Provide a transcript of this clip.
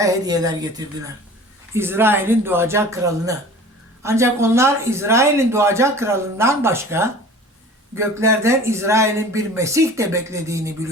Hediyeler getirdiler. İsrail'in doğacak kralını. Ancak onlar İsrail'in doğacak kralından başka göklerden İsrail'in bir Mesih de beklediğini biliyorlar.